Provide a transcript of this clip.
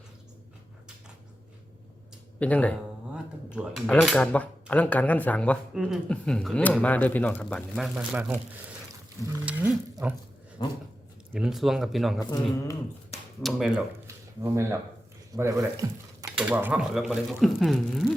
เป็นจังได อ๋อตำจั่ว อลังการบ่อลังการงานสร้างบ่ อืม อื้อหือมาเด้อพี่น้องครับบัดนี้มามามาเฮาเอา เดี๋ยวมันซ่วงครับพี่น้องครับนี่ บ่แม่นแล้วบ่แม่นแล้วบ่ได้บ่ได้ตัวว่าเฮาแล้วบ่ได้บ่ อื้อหือ